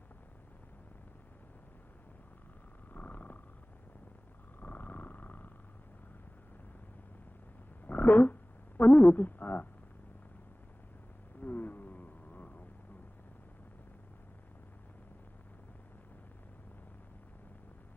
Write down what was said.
ദേ, ഒന്ന് എണീറ്റേ. ആ.